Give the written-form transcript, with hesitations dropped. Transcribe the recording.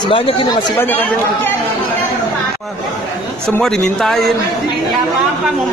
Banyak ini, masih banyak ambil lagi. Semua dimintain. Ya apa-apa mau.